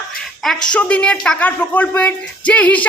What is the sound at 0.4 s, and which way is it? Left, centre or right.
A woman's voice, centre.